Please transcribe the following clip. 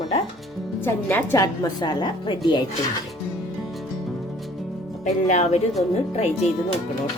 നമ്മുടെ ചന്ന ചാട്ട് മസാല റെഡി ആയിട്ടുണ്ട്. അപ്പം എല്ലാവരും ഇതൊന്ന് ട്രൈ ചെയ്ത് നോക്കണം.